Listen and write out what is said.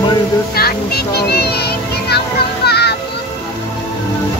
Tamanho desse dinossauro.